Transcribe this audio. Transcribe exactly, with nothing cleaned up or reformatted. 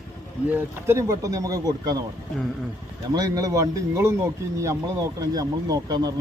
എത്രയും പെട്ടെന്ന് നമുക്ക് കൊടുക്കാന്ന് പറഞ്ഞു. നമ്മൾ നിങ്ങൾ വണ്ടി നിങ്ങളും നോക്കി, ഇനി നമ്മൾ നോക്കണമെങ്കിൽ നമ്മളും നോക്കാന്ന് പറഞ്ഞു.